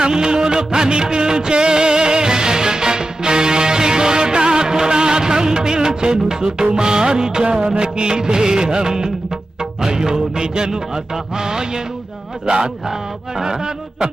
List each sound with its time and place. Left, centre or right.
0.1 s music of bollywood: right
13.3 s music of bollywood: centre